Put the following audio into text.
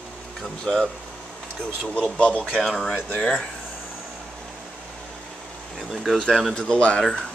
Comes up, goes to a little bubble counter right there, and then goes down into the ladder.